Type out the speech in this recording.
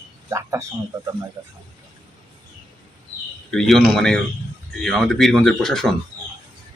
8টার সময় পাতাম, 9টার সময়। ইউনো মানে আমাদের পীরগঞ্জের প্রশাসন।